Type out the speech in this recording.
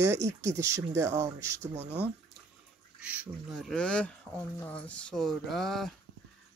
İlk gidişimde almıştım onu. Şunları ondan sonra.